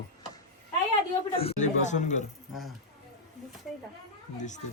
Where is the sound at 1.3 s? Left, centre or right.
Left.